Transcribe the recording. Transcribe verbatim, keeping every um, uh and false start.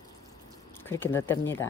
그렇게 넣었답니다.